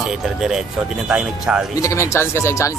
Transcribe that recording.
Dire-diretso, di na tayo nag-challenge. Hindi na kami nag-challenge kasi ang challenge.